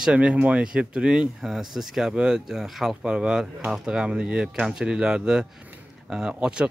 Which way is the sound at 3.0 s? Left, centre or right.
Centre.